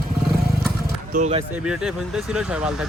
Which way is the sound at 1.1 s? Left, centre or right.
Right.